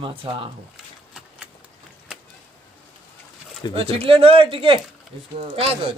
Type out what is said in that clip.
माछा हो। छिटले न टिके। कहाँ गयो?